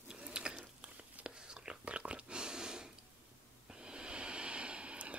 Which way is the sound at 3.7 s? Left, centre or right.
Centre.